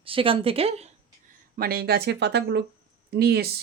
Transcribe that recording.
সেখান থেকে মানে গাছের পাতাগুলো নিয়ে এসেছি।